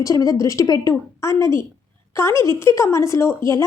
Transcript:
Future మీద దృష్టి పెట్టు అన్నది. కానీ రిత్విక మనసులో ఎలా